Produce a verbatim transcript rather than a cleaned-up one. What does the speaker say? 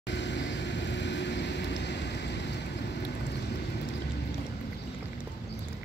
(no speech)